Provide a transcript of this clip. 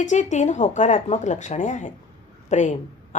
तीन होकारात्मक लक्षणे आहेत: प्रेम.